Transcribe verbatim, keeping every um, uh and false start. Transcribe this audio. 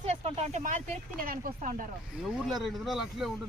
చేసుకుంటా ఉంటే మాది పెరుగు తినేదానికి వస్తా ఉండారు. ఏ ఊర్లో రెండు దినాలు అట్లే ఉండు.